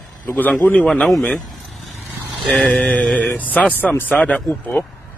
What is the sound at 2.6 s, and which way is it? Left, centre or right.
A man's voice, left.